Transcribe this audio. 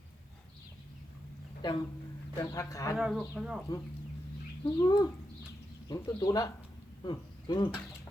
จังพักขา พอแล้วลูกพอแล้ว อืม ตุตุละ กิน